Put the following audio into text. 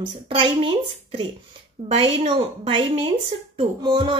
Tri means 3. Bi means 2. Mono.